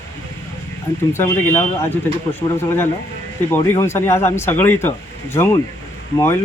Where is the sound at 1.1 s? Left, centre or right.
Centre.